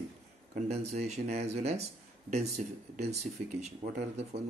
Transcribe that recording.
Condensation as well as densification. What are the one?